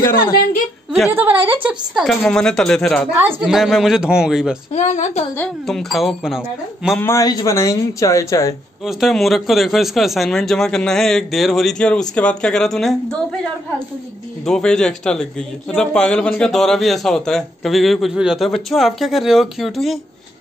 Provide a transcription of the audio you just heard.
Video तो बनाई थे, चिप्स कल मम्मा ने तले थे रात। मैं मुझे धो हो गई बस। ना ना तल दे, तुम खाओ बनाओ। मम्मा आज बनाएंगी चाय। चाय। दोस्तों मूर्ख को देखो, इसका असाइनमेंट जमा करना है, एक देर हो रही थी और उसके बाद क्या करा तूने? 2 पेज और फालतू लिख दिए, 2 पेज एक्स्ट्रा लिख गई है। मतलब पागलपन का दौरा भी ऐसा होता है, कभी कभी कुछ भी हो जाता है। बच्चों आप क्या कर रहे हो? क्यूट हुई।